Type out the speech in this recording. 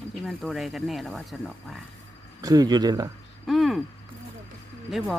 มันสิแม่นตัวใดกันแน่ล่ะว่าซั่นดอกว่า คืออยู่เด้ล่ะ ได้บอ